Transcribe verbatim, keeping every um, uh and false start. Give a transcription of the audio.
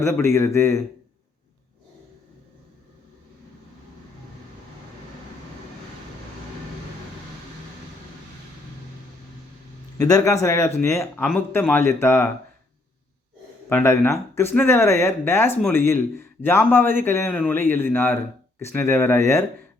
கருதப்படுகிறது? இதற்கான சரியான ஆப்ஷன் ஏ அமுக்த மால்யதா. பன்னெண்டாவது வினா, கிருஷ்ணதேவராயர் டேஸ் மொழியில் ஜாம்பாவதி கல்யாண நூலை எழுதினார். கிருஷ்ணதேவராயர்.